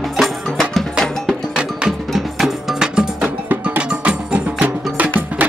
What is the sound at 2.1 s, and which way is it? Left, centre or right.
Music, centre.